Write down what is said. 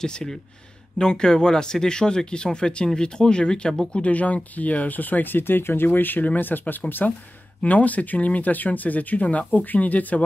Des cellules. Donc voilà, c'est des choses qui sont faites in vitro. J'ai vu qu'il y a beaucoup de gens qui se sont excités, qui ont dit oui, chez l'humain ça se passe comme ça. Non, c'est une limitation de ces études. On n'a aucune idée de savoir.